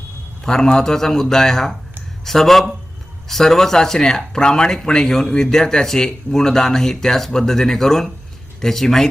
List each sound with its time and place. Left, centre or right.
0.4 s speech: centre